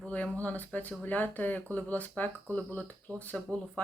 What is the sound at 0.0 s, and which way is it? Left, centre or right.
Speech, left.